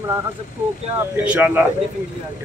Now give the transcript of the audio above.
इमरान खान साहब को क्या इंशाअल्लाह। ब्रीफिंग दी?